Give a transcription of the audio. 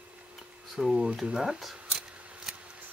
So we'll do that.